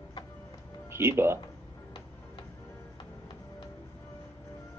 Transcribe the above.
Kiba?